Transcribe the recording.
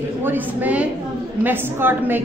और इसमें मैस्कॉट में।